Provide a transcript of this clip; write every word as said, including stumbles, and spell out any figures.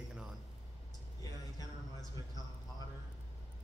Taken on. Yeah, he kind of reminds me of Callan Potter.